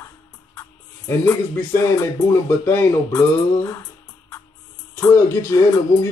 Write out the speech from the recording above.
And niggas be saying they bullin', but they ain't no blood. 12 get you in the room, you